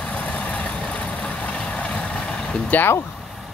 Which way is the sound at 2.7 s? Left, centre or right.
Left.